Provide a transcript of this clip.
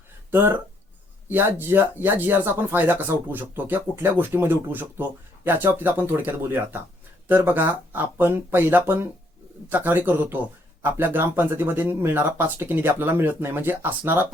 तर या GRचा आपण फायदा कसा उठवू शकतो किंवा कुठल्या गोष्टीमध्ये उठवू शकतो याच्या बाबतीत आपण थोडक्यात बोलूया आता. तर बघा, आपण पहिला पण तक्रारी करत होतो, आपल्या ग्रामपंचायतीमध्ये मिळणारा 5% निधी आपल्याला मिळत नाही, म्हणजे असणारा.